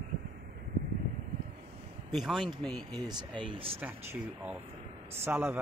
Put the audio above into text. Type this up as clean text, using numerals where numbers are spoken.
Behind me is a statue of Salavat